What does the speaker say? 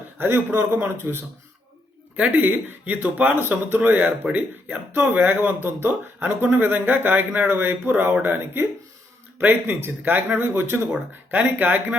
అది ఇప్పటివరకు మనం చూసాం. కాబట్టి ఈ తుఫాను సముద్రంలో ఏర్పడి ఎంతో వేగవంతంతో అనుకున్న విధంగా కాకినాడ వైపు రావడానికి ప్రయత్నించింది. కాకినాడ వైపు వచ్చింది కూడా. కానీ కాకినాడ